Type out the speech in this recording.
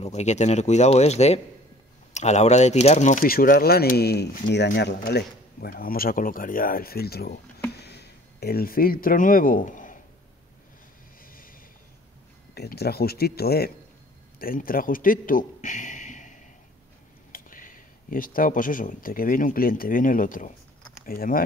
Lo que hay que tener cuidado es de, a la hora de tirar, no fisurarla ni dañarla, ¿vale? Bueno, vamos a colocar ya el filtro. El filtro nuevo. Que entra justito, ¿eh? Entra justito. Y he estado, pues eso, entre que viene un cliente, viene el otro y demás.